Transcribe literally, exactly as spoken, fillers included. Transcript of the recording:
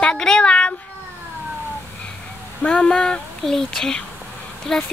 Nagrywam. Mama liczy. Teraz.